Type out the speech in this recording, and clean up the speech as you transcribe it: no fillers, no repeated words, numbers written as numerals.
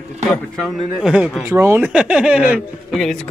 It's got Patrón in it. Patrón. Yeah. Look at it, it's